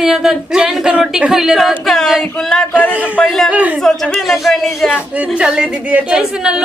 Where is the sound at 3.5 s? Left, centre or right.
Centre.